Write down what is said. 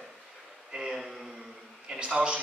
En Estados